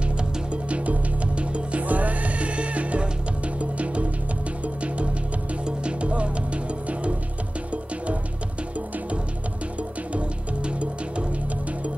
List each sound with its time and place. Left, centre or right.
0.0 s music: right
9.8 s music: right